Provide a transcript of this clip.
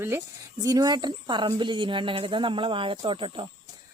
ജിനുവേട്ടൻ പറമ്പിൽ ജിനുവേട്ടൻ കണ്ടത് നമ്മളെ വാഴത്തോട്ടോ.